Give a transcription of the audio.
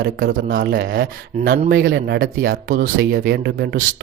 இருக்கிறதுனால நன்மைகளை நடத்தி அற்புதம் செய்ய வேண்டும் என்று.